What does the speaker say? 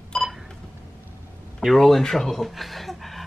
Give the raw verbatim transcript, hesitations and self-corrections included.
You're all in trouble.